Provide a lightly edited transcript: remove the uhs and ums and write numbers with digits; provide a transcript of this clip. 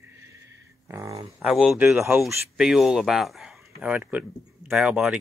I will do the whole spiel about how I had to put valve body.